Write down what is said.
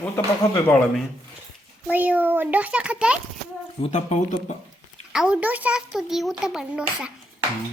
उत्तप्पा खातोय बाळा मी. अयो, डोसा खाताय? उत्तप्पा, उत्तप्पा. अहो, डोसा असतो ती, उत्तप्पा डोसा.